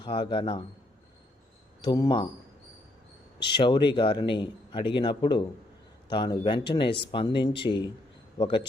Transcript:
తుమ్మ శౌరి గారిని అడిగినప్పుడు తాను వెంటనే స్పందించి ఒక.